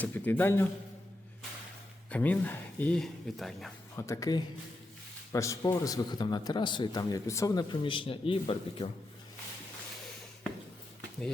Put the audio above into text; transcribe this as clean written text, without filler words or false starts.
Під їдальню, камін і вітальня. Отакий перший поверх з виходом на терасу, і там є підсобне приміщення і барбекю.